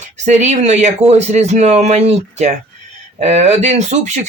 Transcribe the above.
Все рівно якогось різноманіття. Один супчик.